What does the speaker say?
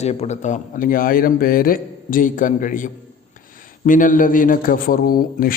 പരാജയപ്പെടുത്താം, അല്ലെങ്കിൽ 1000 പേരെ ജയിക്കാൻ കഴിയും. മിനല്ലദീന കഫറു,